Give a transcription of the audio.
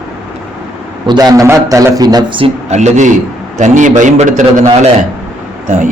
உதாரணமாக தலஃபி நப்சின், அல்லது தண்ணியை பயன்படுத்துறதுனால.